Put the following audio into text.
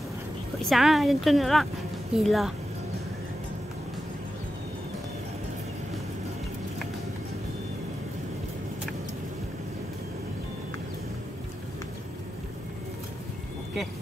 Kok isang ah, macam tu nak lah. Gila. Okey.